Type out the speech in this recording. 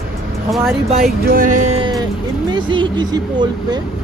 हमारी बाइक जो है इनमें से ही किसी पोल पे।